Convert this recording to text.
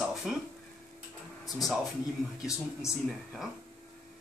Saufen. Zum Saufen im gesunden Sinne. Ja.